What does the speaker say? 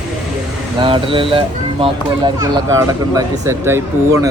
നാട്ടിലുള്ള ഉമ്മാക്കും എല്ലാവർക്കും ഉള്ള കാർഡൊക്കെ ഉണ്ടാക്കി സെറ്റായി പോവാണ്.